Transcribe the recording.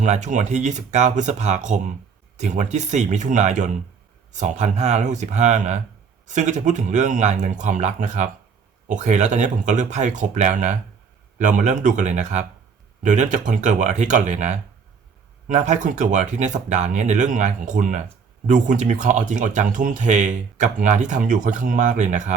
นายช่วงวันที่ 29 พฤษภาคม ถึงวันที่ 4 มิถุนายน 2565 นะ ซึ่งก็จะพูดถึงเรื่องงานเงินความรักนะครับ โอเค แล้วตอนนี้ผมก็เลือกไพ่ครบแล้วนะ เรามาเริ่มดูกันเลยนะครับ โดยเริ่มจากคนเกิดวันอาทิตย์ก่อนเลยนะ หน้าไพ่คนเกิดวันอาทิตย์ในสัปดาห์นี้ในเรื่องงานของคุณนะดูคุณจะมีความเอาจริงเอาจังทุ่มเทกับงานที่ทำอยู่ค่อนข้างมากเลยนะครับ